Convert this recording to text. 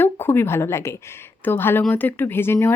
খুবই ভালো লাগে। তো ভালো মতো একটু ভেজে নেওয়ার।